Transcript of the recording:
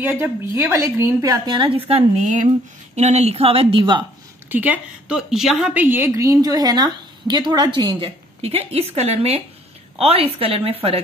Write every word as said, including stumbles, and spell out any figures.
जब ये वाले ग्रीन पे आते हैं ना, जिसका नेम इन्होंने लिखा हुआ है दीवा, ठीक है, तो यहाँ पे ये ग्रीन जो है ना ये थोड़ा चेंज है, ठीक है, इस कलर में और इस कलर में फर्क।